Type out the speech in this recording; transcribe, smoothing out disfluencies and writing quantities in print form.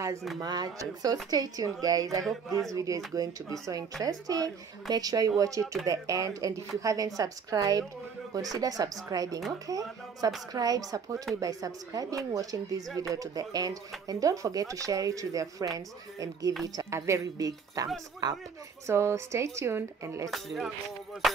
As much. So stay tuned, guys. I hope this video is going to be so interesting. Make sure you watch it to the end, and if you haven't subscribed, consider subscribing. Okay, subscribe, support me by subscribing, watching this video to the end, and don't forget to share it with your friends and give it a very big thumbs up. So stay tuned and let's do it.